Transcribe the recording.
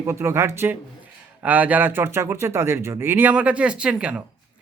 বইপত্র ঘাঁটছে, যারা চর্চা করছে তাদের জন্য। ইনি আমার কাছে এসছেন কেন?